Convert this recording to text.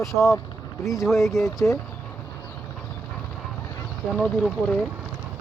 সব ব্রিজ হয়ে গিয়েছে নদীর উপরে।